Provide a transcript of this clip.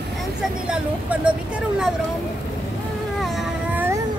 Encendí la luz cuando vi que era un ladrón.